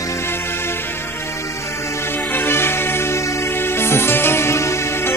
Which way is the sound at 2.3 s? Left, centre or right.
Left.